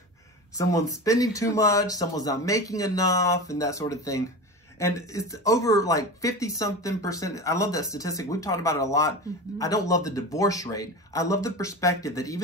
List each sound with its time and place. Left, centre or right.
0.6 s speech: centre